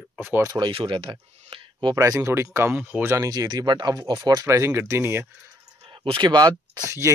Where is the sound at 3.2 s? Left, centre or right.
Right.